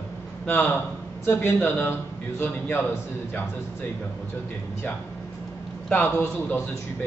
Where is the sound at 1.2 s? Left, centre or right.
Left.